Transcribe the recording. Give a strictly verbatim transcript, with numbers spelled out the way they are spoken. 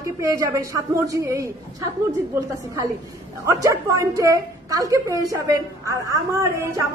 পেয়ে যাবেন সাত মসজিদ, এই সাত মসজিদ বলতাছি খালি, অর্চার্ড পয়েন্টে কালকে পেয়ে যাবেন। আর আমার এই জামা।